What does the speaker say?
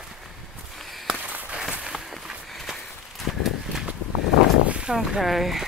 Okay.